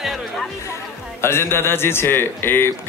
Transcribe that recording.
અર્જન દાદા જે છે એ.